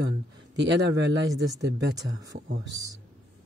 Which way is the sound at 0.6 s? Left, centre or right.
Right.